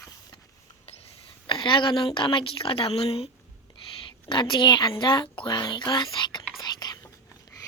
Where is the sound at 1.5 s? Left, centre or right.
Left.